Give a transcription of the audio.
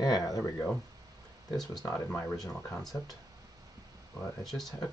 Yeah, there we go. This was not in my original concept, but it just